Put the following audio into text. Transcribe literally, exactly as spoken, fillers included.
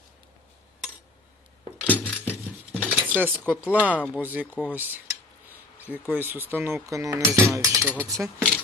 Це з котла або з якогось, з якоїсь установки, ну, не знаю, з чого це.